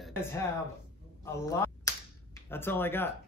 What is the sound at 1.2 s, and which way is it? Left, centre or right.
Finger snapping, centre.